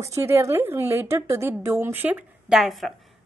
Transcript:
Posteriorly related to the dome-shaped diaphragm.